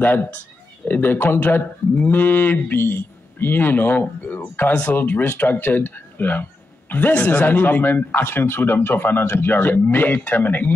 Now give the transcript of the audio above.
That the contract may be, cancelled, restructured. Yeah. This is an government acting through the Ministry of Finance and GRA may terminate.